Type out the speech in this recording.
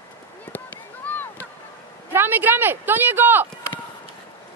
Gramy, gramy! Do niego!